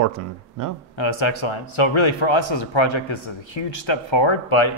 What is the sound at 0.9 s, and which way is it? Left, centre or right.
A man's voice, left.